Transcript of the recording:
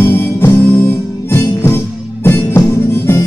(no speech)